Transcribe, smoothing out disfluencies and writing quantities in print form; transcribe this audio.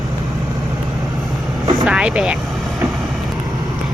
สายแบก